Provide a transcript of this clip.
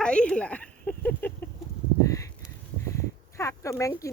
ล่ะ คักกับแมงกิ